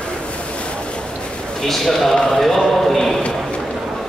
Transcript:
西方出羽本。